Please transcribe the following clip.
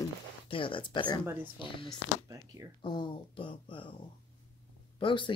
There, that's better. Somebody's falling asleep back here. Oh, Bobo. Bosa,